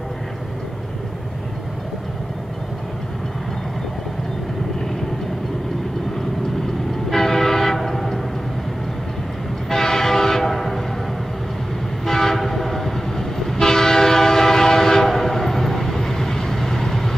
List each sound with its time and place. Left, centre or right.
7.1 s train: centre
9.7 s train: centre
12.1 s train: centre